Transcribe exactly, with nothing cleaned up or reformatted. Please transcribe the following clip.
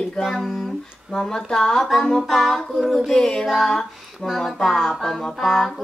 మమ తాపమపాకురు దేవా, మమ పాపమపాకు.